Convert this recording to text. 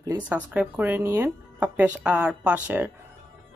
Please subscribe করে নিয়েন আর পাশের।